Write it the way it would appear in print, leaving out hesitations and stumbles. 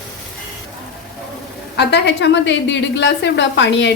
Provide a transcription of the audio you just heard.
आता ह्याच्यामध्ये 1.5 ग्लास एवढं पाणी ॲड.